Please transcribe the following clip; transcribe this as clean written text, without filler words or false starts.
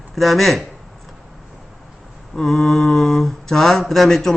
그 다음에 자, 그 다음에 좀.